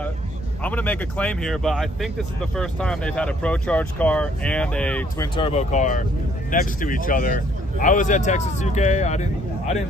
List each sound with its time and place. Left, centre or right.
0.7 s a man's voice: centre